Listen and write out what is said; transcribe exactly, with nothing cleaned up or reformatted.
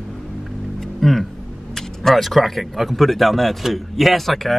Mm. Right, it's cracking. I can put it down there too. Yes, I can.